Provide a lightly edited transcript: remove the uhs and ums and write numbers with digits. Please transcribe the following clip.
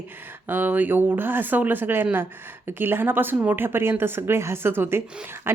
एवढं हसवलं सगळ्यांना की लहानापासून मोठ्यापर्यंत सगळे हसत होते. आणि.